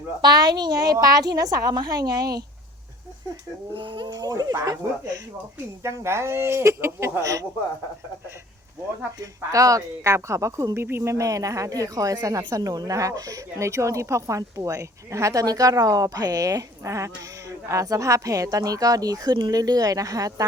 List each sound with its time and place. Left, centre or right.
0.2 s a woman's voice: right
3.8 s speech: right
4.1 s speech: right
5.8 s a woman's voice: right
9.1 s a woman's voice: right